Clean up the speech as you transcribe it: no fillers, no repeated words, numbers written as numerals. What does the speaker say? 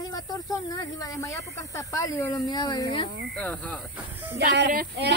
Iba a torzonar, iba a desmayar porque hasta pálido lo miraba yo ya. Ajá. Ya era.